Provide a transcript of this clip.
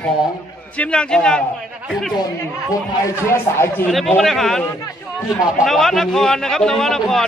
ของ ชิมยังชิมยัง ชุมชนคนไทยเชื้อสายจีน อันนี้ผู้บริหาร ที่มาปักหลัก นวนครนะครับนวนคร